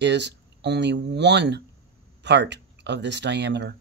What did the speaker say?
is only one part of this diameter.